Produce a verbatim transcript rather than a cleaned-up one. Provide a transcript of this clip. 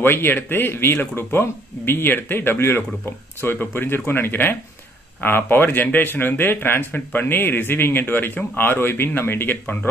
Y எடுத்து வில கொடுப்போம், பி எடுத்து டபிள்யூல கொடுப்போம். ஸோ இப்போ புரிஞ்சிருக்கும்னு நினைக்கிறேன். பவர் ஜென்ரேஷன் வந்து டிரான்ஸ்மிட் பண்ணி ரிசீவிங் எண்ட் வரைக்கும் ஆர்ஒய்பின்னு நம்ம இண்டிகேட் பண்றோம்.